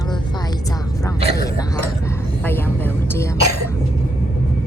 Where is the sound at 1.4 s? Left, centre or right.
Centre.